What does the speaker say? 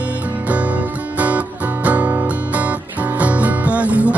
Ipahiwa.